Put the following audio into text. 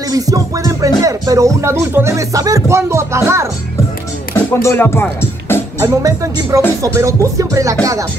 Televisión puede prender, pero un adulto debe saber cuándo apagar. ¿Cuándo la apagas? Al momento en que improviso, pero tú siempre la cagas.